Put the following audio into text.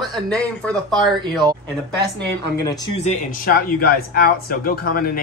A name for the fire eel, and the best name, I'm gonna choose it and shout you guys out. So go comment a name.